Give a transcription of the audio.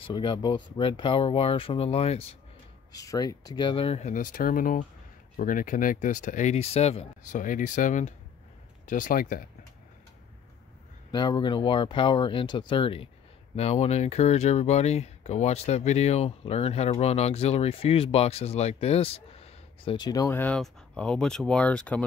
So we got both red power wires from the lights straight together in this terminal. We're going to connect this to 87. So 87, just like that. Now we're going to wire power into 30. Now I want to encourage everybody, go watch that video, learn how to run auxiliary fuse boxes like this so that you don't have a whole bunch of wires coming.